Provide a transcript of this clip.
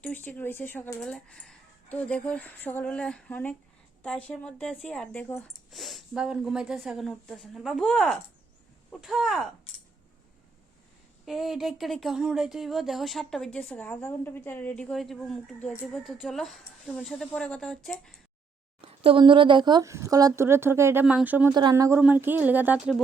Mystic রয়েছে সকালবেলা। তো দেখো সকালবেলা অনেক তাইসের মধ্যে আছি। আর দেখো বাবান ঘুমাইতেছে, এখন উঠতেছে না। বাবু উঠো, এই ডেকে ডেকে কখন উড়াই তুইব। দেখো 7টা বেজেছে, আধা ঘন্টা ভিতরে রেডি করে দিব, মুখ টুক ধুয়ে দিব। তো চলো তোমার সাথে পরে কথা হচ্ছে। তো বন্ধুরা দেখো কলার তুরের তরকারিটা মাংসের মতো রান্না করুম আর কি, এলাকা তাড়াতাড়ি।